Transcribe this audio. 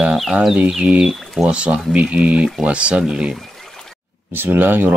Alihi wa sahbihi wasallim.